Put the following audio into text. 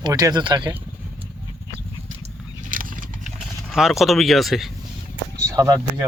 ওইটাতে থাকে। আর কত বিঘা আছে? 7-8 বিঘা।